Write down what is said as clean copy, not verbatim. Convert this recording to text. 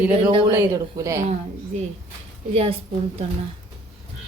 Role ചെയ്ത് കൊടുക്കൂലേ? ആ, ജി ആ സ്പൂൺ തന്ന.